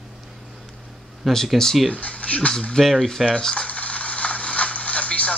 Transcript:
And as you can see, it is very fast.